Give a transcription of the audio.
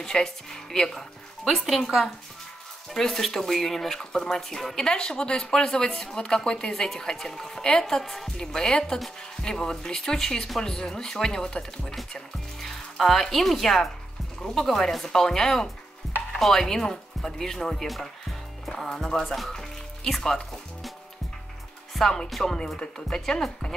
Часть века. Быстренько, просто чтобы ее немножко подматировать. И дальше буду использовать вот какой-то из этих оттенков. Этот, либо этот, либо вот блестючий использую. Ну, сегодня вот этот будет оттенок. Им я, грубо говоря, заполняю половину подвижного века на глазах и складку. Самый темный вот этот вот оттенок, конечно.